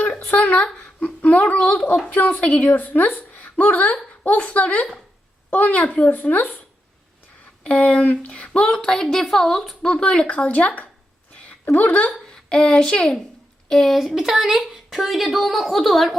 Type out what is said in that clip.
Sonra More World Options'a giriyorsunuz. Burada off'ları on yapıyorsunuz. World type default, bu böyle kalacak. Burada bir tane köyde doğma kodu var.